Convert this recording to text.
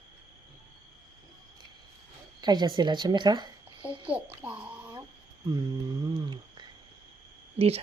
ใกล้จะเสร็จแล้วใช่ไหมคะ เสร็จแล้ว รีด